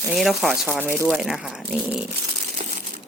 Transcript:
อันนี้เราขอช้อนไว้ด้วยนะคะ นี่